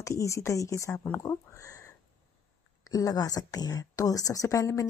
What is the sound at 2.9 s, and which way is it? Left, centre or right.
A woman's voice, left.